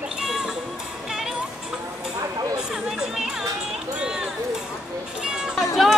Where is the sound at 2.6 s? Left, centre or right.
Centre.